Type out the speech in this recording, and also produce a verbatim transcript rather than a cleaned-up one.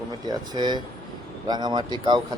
Committee আছে, রাঙামাটি, কাউখালী।